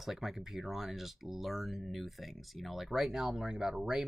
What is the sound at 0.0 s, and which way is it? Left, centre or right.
Speech, centre.